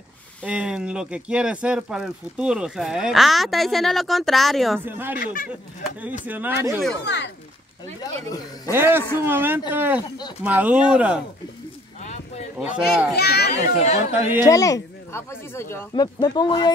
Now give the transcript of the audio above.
En lo que quiere ser para el futuro, o sea, es Ah, está diciendo lo contrario. Visionario, es visionario. Es sumamente madura. O sea, se porta bien. Chele, me pongo yo.